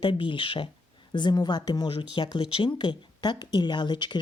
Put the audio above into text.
Та більше. Зимувати можуть як личинки, так і лялечки.